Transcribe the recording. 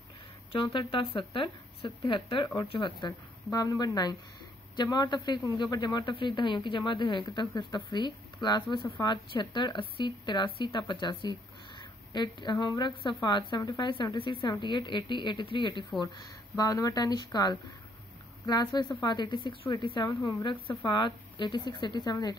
64 ता 70, 73 और 74। बाब नंबर 9 जमा और तफरीक, उंगलियों पर जमा और तफरीक, दहाइयों की जमा, दहाइयों की तफरीक। क्लास में सफ़ात 76, 80, 83 ता 85। होमवर्क सफ़ात 75, 76, 78, 80, 83, 84। बाब नंबर 10 इश्काल। क्लास में सफ़ात 86 to 87, homework सफ़ात 86, 87।